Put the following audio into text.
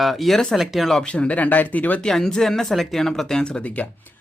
Year select ചെയ്യാനുള്ള option ഉണ്ട്. 2025 തന്നെ സെലക്ട് ചെയ്യണം, പ്രത്യേകം ശ്രദ്ധിക്കുക.